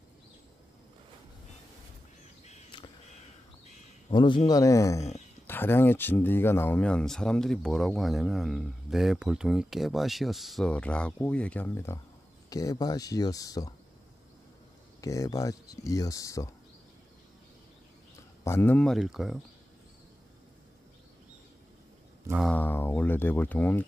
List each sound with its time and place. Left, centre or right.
2.4 s a sound: left
3.6 s speech: centre
15.0 s speech: centre
18.4 s speech: centre
22.3 s speech: centre